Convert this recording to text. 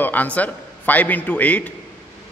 Answer 5 into 8।